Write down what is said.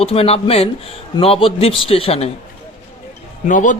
প্রথমে নামবেন নবদ্বীপ স্টেশনে।